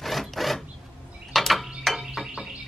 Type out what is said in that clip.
(no speech)